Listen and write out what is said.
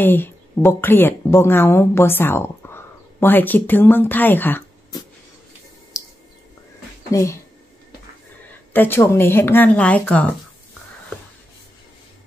บ่เครียด บ่เหงา บ่เศร้า บ่ให้คิดถึงเมืองไทยค่ะ นี่ แต่ช่วงนี้เฮ็ดงานหลายก็